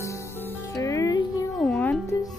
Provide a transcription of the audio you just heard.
Sure you want this?